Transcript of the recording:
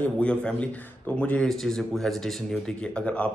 We are family, तो मुझे इस चीज़ से कोई हेजिटेशन नहीं होती कि अगर आप।